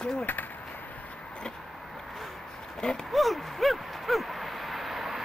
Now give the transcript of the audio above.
Woo! Woo! Woo!